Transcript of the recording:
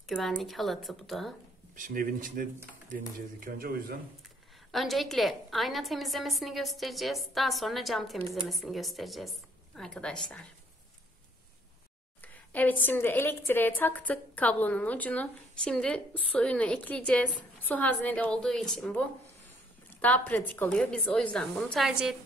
Güvenlik halatı bu da. Şimdi evin içinde deneyeceğiz ilk önce, o yüzden. Öncelikle ayna temizlemesini göstereceğiz. Daha sonra cam temizlemesini göstereceğiz arkadaşlar. Evet, şimdi elektriğe taktık kablonun ucunu. Şimdi suyunu ekleyeceğiz. Su hazneli olduğu için bu daha pratik oluyor. Biz o yüzden bunu tercih ettik.